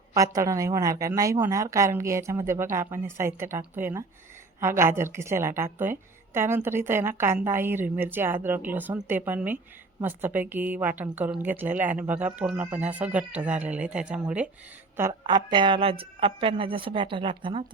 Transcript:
पातळ नाही होणार का? नाही होणार, कारण की याच्यामध्ये बघा आपण हे साहित्य टाकतोय ना, हा गाजर किसलेला टाकतोय. त्यानंतर इथं आहे ना कांदा, हिरवी मिरची, अद्रक, लसूण ते पण मी मस्तपैकी वाटण करून घेतलेलं आहे. आणि बघा पूर्णपणे असं घट्ट झालेलं आहे. त्याच्यामुळे तर आप्यांना जसं बॅटर लागतं ना.